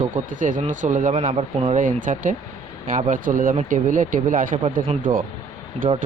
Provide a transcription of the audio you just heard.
করতেছে, এজন্য চলে যাবেন আবার পুনরায় ইনসার্টে, আবার চলে যাবেন টেবিলে। টেবিলে আসার পর দেখুন ড্রটা।